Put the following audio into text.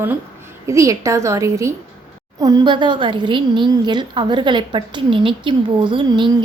இது எட்டாவது அறிகுறி. ஒன்பதாவது அறிகுறி, நீங்கள் அவர்களை பற்றி நினைக்கும் போது நீங்கள்.